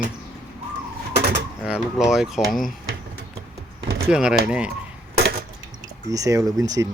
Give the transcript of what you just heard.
ลูกลอยของ เครื่องอะไรแน่ ดีเซลหรือเบนซิน